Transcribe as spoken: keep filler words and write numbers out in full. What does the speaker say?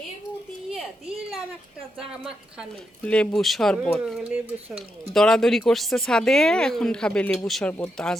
লেবু দিয়ে দিলাম একটা জামা খানি। লেবু শরবত। লেবু শরবত। দৌড়াদৌড়ি করছে ছাদে, এখন খাবে লেবু শরবত। আজ।